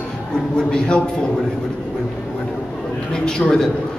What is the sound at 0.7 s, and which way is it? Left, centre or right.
Speech, centre.